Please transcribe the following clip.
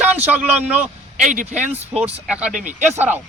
সংলগ্ন এই defence force academy. এছাড়াও।